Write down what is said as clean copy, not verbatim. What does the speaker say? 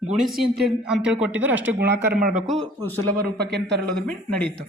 ಗುಣಿಸಿ ಅಂತೇಳಿ ಕೊಟ್ಟಿದ್ದಾರೆ, ಅಷ್ಟೇ ಗುಣಾಕಾರ ಮಾಡಬೇಕು. ಸುಲಭ ರೂಪಕ್ಕೆ ಅಂತ ತರಲೋದ್ರ ಭೀ ನಡೀತು.